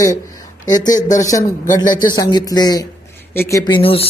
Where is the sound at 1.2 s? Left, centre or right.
Centre.